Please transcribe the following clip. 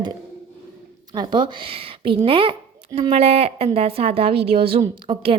അപ്പോൾ പിന്നെ നമ്മളെ എന്താ സാധാ വീഡിയോസും ഒക്കെ.